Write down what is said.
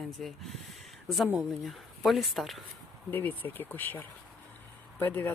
Замовлення. Полістар. Дивіться, який кущар. П9.